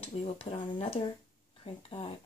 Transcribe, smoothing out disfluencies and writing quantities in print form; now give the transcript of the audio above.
We will put on another